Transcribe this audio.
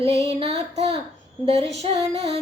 नाथा दर्शन.